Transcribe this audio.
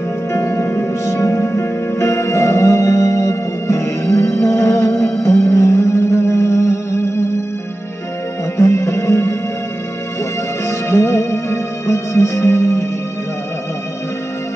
Puso, abutin ang pangarap at ang bunga ng wagas mong pagsisikap.